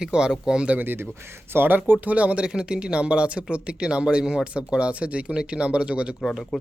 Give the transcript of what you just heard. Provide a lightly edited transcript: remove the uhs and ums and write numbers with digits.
থেকেও আরও কম দামে দিয়ে দিব। সো অর্ডার করতে হলে আমাদের এখানে তিনটি নাম্বার আছে, প্রত্যেকটি নাম্বার ইমো হোয়াটসঅ্যাপ করা আছে, যে কোনো একটি নাম্বারে যোগাযোগ করে অর্ডার করতে।